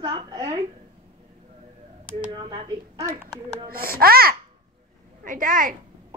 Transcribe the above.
Stop, hey. Turn on that beat. Hey, turn on that beat. Ah! I died.